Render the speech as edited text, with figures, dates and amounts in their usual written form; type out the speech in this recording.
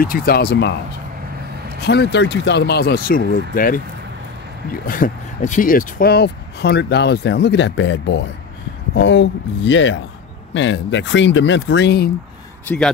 132,000 miles. 132,000 miles on a Subaru, Daddy. And she is $1,200 down. Look at that bad boy. Oh, yeah. Man, that cream de mint green. She got